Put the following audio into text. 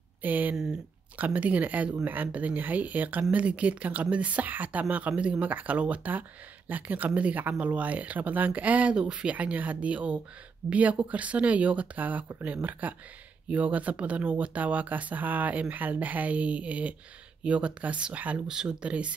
Qamadigana aad u macaan badan yahay. Qamadi geedkan qamadi sax xataa maa, qamadiga magac kaloo wataa, laakiin qamadiga camal waaye. Ramadaanka aad u fiican yahay haddii oo biyaa ku karsanaya, yogurtkaagaa ku cunay. Marka yogurta badanoo wataa, waa kaas ahaa. Maxaa la dhahayay, yogurtkaas waxaa lagu soo daray.